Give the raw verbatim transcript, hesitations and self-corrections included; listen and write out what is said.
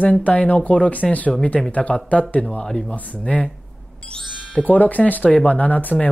全体の興梠選手を見てみたかったっていうのはありますね。で、興梠選手といえばななつめ。